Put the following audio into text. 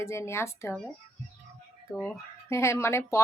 যে নিয়ে আসতে হবে। তো মানে।